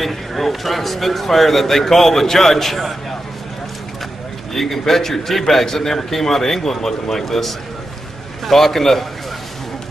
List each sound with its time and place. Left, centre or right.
0.0 s a man's voice: centre
4.6 s a man's voice: centre